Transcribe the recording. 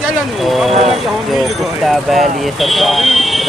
और जो कुत्ता बैल ये सब का।